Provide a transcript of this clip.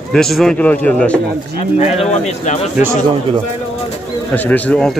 510 kilo keldi shu mol. 510 kilo. Shu 500.